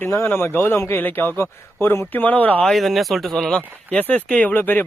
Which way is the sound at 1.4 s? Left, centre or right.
Left.